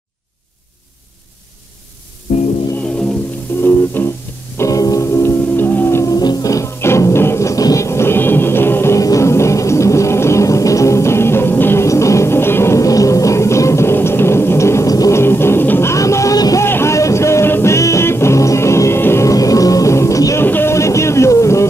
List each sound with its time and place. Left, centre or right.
3.6 s music: left
4.6 s music: left
6.0 s music: left
15.1 s music: left
15.9 s music: left
16.6 s music: left
19.2 s music: left
20.3 s vehicle: left
20.7 s music: left